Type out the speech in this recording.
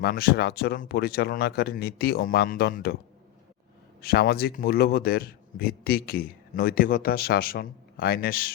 মানুষের আচরণ পরিচালনাকারী নীতি ও মানদণ্ড। সামাজিক মূল্যবোধের ভিত্তি কী? নৈতিকতা, শাসন, আইনের।